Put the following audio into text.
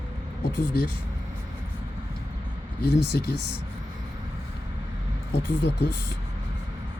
31, 28, 39.